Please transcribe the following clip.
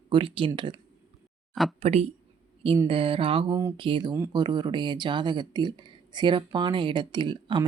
குறிக்கின்றது. அப்படி இந்த ராகுவும் கேதுவும் ஒருவருடைய ஜாதகத்தில் சிறப்பான இடத்தில்.